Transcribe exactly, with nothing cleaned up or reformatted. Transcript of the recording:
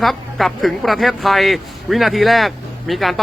ครับกลับถึงประเทศไทยวินาทีแรกมีการ